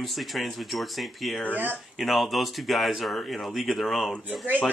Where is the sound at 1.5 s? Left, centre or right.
Right.